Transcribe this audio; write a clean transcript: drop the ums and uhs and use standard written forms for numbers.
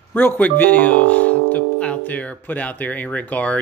Real quick video put out there in regard